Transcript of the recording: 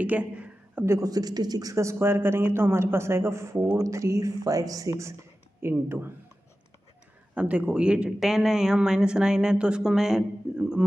ठीक है। अब देखो 66 का स्क्वायर करेंगे तो हमारे पास आएगा 4356 इंटू, अब देखो ये 10 है, यहाँ -9 है, तो इसको मैं।